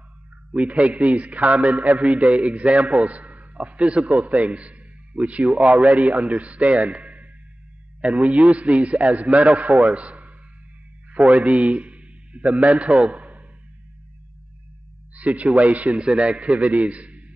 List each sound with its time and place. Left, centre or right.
0.5 s a man's voice: right
13.0 s a sound: right
15.1 s a man's voice: right